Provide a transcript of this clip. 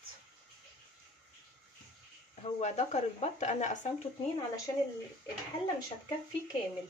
هو ذكر البط أنا قسمته اتنين علشان الحلة مش هتكفي كامل.